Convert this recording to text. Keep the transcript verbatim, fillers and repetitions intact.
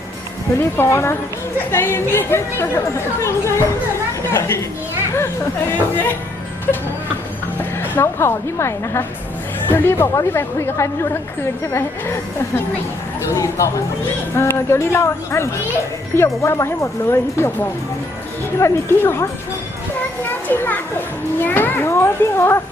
เกลลี่ฟ้องนะ ใจเย็นๆ ใจเย็น น้องผอพี่ใหม่นะคะเกลลี่บอกว่าพี่ใหม่คุยกับใครไม่รู้ทั้งคืนใช่ไหม เออเกลลี่เล่าอันพี่หยกบอกว่ามาให้หมดเลยที่พี่หยกบอกพี่ใหม่มีกิ๊กเหรอ รักนะที่รักแบบเนี้ย โอ้จริงเหรอ